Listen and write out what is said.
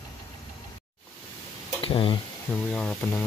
Okay, here we are up in